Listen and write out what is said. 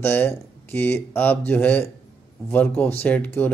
है कि आप जो है वर्क ऑफसेट को।